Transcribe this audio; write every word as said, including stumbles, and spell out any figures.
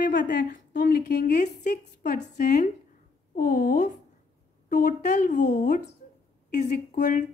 पता है, तो हम लिखेंगे six percent of total votes is equal.